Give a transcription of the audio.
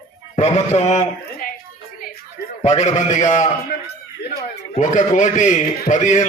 ప్రభుత్వము పగడబందిగా 1,15